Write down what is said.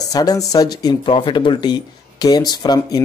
Sudden surge in profitability came from